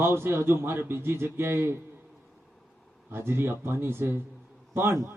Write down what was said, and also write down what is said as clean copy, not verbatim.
ભાવ છે, હજુ મારે બીજી જગ્યાએ હાજરી આપવાની છે, પણ.